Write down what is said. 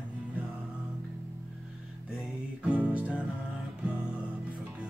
Dog. They closed down our pub for good.